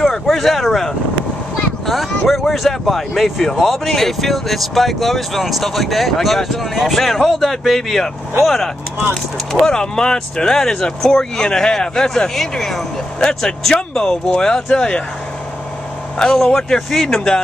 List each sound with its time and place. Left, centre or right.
0.0 s a sound: centre
1.9 s speech: centre
9.5 s speech: centre
16.2 s speech: centre